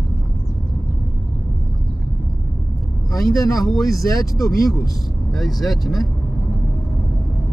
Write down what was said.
Ainda é na rua Isete Domingos. É Isete, né?